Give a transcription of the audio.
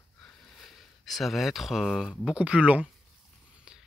Ça va être beaucoup plus long.